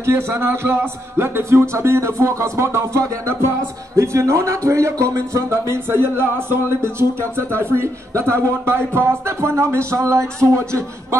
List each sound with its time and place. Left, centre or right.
0.0 s a man's voice: right